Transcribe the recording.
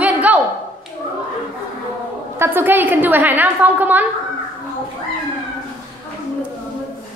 Nguyên, go. That's okay, you can do it. Hải Nam Phong, come on.